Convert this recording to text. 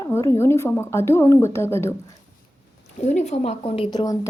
ಅವರು ಯೂನಿಫಾರ್ಮ್, ಅದು ಅವ್ನಿಗೆ ಗೊತ್ತಾಗೋದು, ಯೂನಿಫಾರ್ಮ್ ಹಾಕ್ಕೊಂಡಿದ್ರು ಅಂತ.